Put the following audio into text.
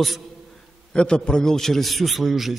Это провел через всю свою жизнь.